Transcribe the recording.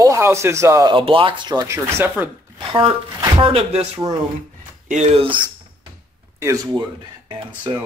Whole house is a block structure, except for part of this room is wood, and so.